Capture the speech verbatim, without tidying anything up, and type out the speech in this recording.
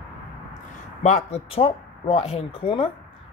Mark the top right hand corner.